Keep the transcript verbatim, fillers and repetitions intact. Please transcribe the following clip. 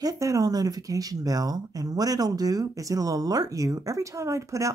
Hit that all notification bell, and what it'll do is it'll alert you every time I put out